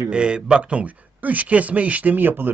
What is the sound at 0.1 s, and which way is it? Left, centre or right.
A man's voice, right.